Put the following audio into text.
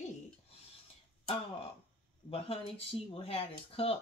But honey, she will have this cup.